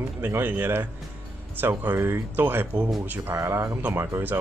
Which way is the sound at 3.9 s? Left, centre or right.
Right.